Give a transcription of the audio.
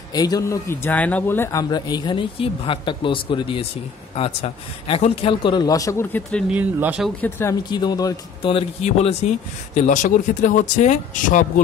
এই জন্য কি যায় না বলে আমরা এইখানেই কি ভাগটা ক্লোজ করে দিয়েছি। আচ্ছা, এখন খেয়াল করো লসাগুর ক্ষেত্রে আমি কি তোমাদেরকে কি বলেছি যে লসাগুর ক্ষেত্রে হচ্ছে সবগুলো।